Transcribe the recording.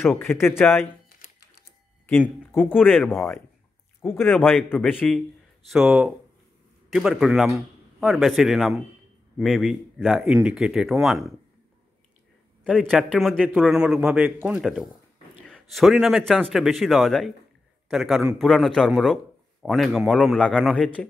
খেতে চায়, কিন্তু কুকুরের ভয় একটু বেশি। So tuberculinum R bacillinum may be the indicated one. তাহলে এই চারটের মধ্যে তুলনামূলকভাবে কোনটা দেবো? সরিনামের চান্সটা বেশি দেওয়া যায়, তার কারণ পুরানো চর্মরোগ, অনেক মলম লাগানো হয়েছে।